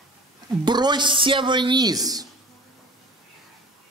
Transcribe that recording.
Бросься вниз.